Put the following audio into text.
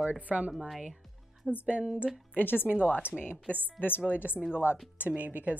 From my husband. It just means a lot to me. This really just means a lot to me because